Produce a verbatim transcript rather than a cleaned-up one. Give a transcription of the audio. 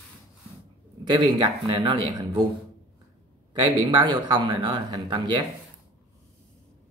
Cái viên gạch này nó là dạng hình vuông, cái biển báo giao thông này nó là hình tam giác.